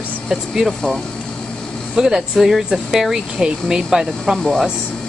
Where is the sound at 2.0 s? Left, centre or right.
Centre.